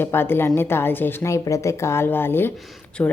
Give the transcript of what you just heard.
చపాతీలు అన్నీ తాల్చేసిన. ఇప్పుడైతే కాల్వాలి.